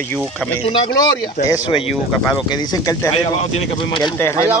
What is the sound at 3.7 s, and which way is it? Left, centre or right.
Speech, left.